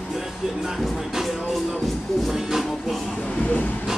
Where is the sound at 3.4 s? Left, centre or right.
Left.